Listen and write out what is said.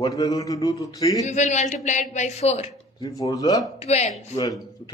What we are going to do to 3? We will multiply it by 4. 3 4s are 12. 12. So